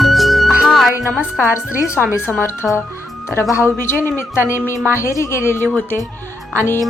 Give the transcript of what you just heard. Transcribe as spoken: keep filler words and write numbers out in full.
हाय, नमस्कार, श्री स्वामी समर्थ. तर भाऊबीजे निमित्ताने मी माहेरी गेलेली होते आणि.